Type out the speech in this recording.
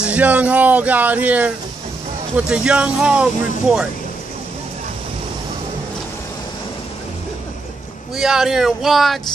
Is Young Hogg out here with the Young Hogg Report. We out here in Watts.